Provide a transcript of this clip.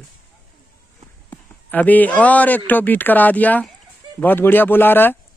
अभी और एक ठो बीट करा दिया, बहुत बढ़िया बॉलर है।